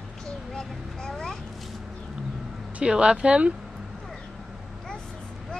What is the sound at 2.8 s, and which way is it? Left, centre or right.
Speech, centre.